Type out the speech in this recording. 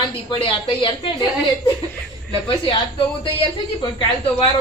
માંદી પડે આ તૈયાર થાય ને એટલે પછી આજ તો હું તૈયાર થઈ ગઈ, પણ કાલ તો વારો.